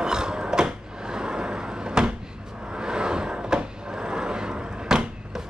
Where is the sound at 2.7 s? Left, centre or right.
Right.